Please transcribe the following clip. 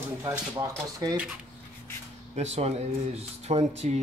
Types of aquascape. This one is 20.